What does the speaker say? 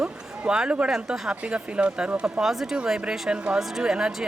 వాళ్ళు కూడా ఎంతో హ్యాపీగా ఫీల్ అవుతారు. ఒక positive vibration, positive energy.